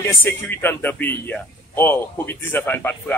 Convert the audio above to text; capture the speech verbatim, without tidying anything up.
Gen sekirite anndan peyi a. Or, Covid diznèf la pa t frape.